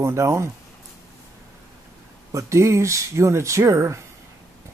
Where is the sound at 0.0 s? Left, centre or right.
Right.